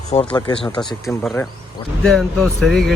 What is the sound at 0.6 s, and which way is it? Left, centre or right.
Speech, centre.